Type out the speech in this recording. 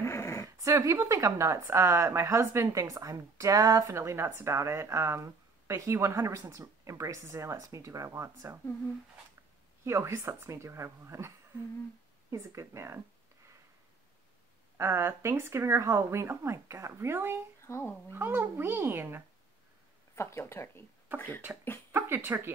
So people think I'm nuts. My husband thinks I'm definitely nuts about it. But he 100% embraces it and lets me do what I want. So he always lets me do what I want. He's a good man. Thanksgiving or Halloween? Oh my God, really? Halloween. Halloween. Fuck your turkey. Fuck your turkey. Fuck your turkey.